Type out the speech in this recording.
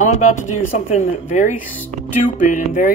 I'm about to do something very stupid and very